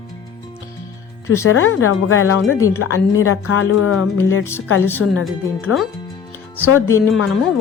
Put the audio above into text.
చూసారా రవ్వగా ఎలా ఉందో? దీంట్లో అన్ని రకాలు మిల్లెట్స్ కలిసి ఉన్నది దీంట్లో. సో దీన్ని మనము